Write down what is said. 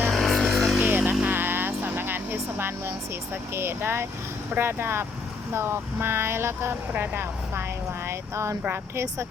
ศรีสะเกษนะคะสำนักงานเทศบาลเมืองศรีสะเกษได้ประดับดอกไม้แล้วก็ประดับไฟไว้ต้อนรับเทศ